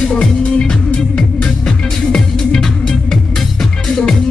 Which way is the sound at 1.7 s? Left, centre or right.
Centre.